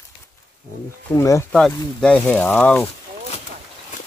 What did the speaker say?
Aí no comércio tá de R$ 10.